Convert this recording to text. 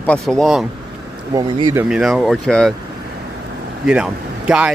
Us along when we need them, you know, or to, you know, guide.